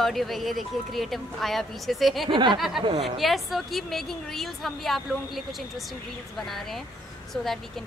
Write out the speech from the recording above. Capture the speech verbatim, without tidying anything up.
Audio पे ये देखिए, क्रिएटिव आया पीछे से। Yes, so keep making reels. हम भी आप लोगों के लिए कुछ इंटरेस्टिंग रील्स बना रहे हैं so that we can.